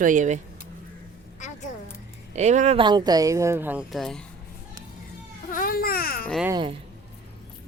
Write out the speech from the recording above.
হয়ে যাবে। এইভাবে ভাঙতে হয়, এইভাবে ভাঙতে হয়। হ্যাঁ।